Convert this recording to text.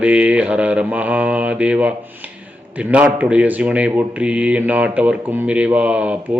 ஹர ஹர மகாதேவா. தென்னாட்டுடைய சிவனை போற்றி, எந்நாட்டவர்க்கும் இறைவா.